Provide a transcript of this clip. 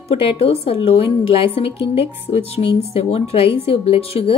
Potatoes are low in glycemic index, which means they won't raise your blood sugar.